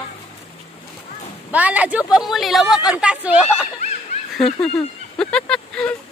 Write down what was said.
Ba, laju pemuli lah wokon tasu.